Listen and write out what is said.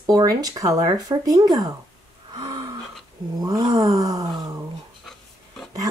Orange color for Bingo. Whoa. That